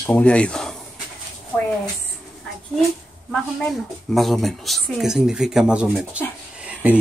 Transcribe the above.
¿Cómo le ha ido? Pues aquí, más o menos. Más o menos. Sí. ¿Qué significa más o menos? Mire,